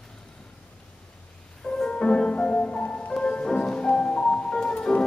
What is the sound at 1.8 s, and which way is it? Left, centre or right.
Music, left.